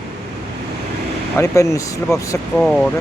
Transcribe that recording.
อันนี้เป็นระบบสกอร์นะ